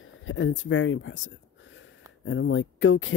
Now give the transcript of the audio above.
And it's very impressive. And I'm like, go kid.